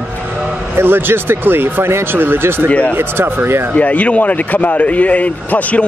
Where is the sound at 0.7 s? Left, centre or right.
Right.